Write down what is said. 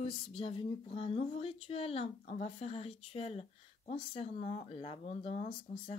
Tous, bienvenue pour un nouveau rituel. On va faire un rituel concernant l'abondance, concernant